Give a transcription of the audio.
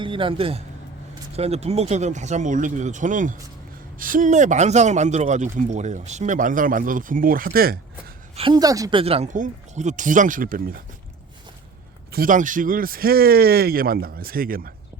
한데 제가 이제 분봉 되면 다시 한번 올려드려서, 저는 신매 만상을 만들어 가지고 분봉을 해요. 신매 만상을 만들어서 분봉을 하되 한 장씩 빼질 않고 거기서 두 장씩을 뺍니다. 두 장씩을 세 개만 나가요. 세 개만.